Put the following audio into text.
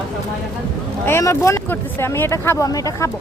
এই আমার বোন করতেছে, আমি এটা খাবো, আমি এটা খাবো।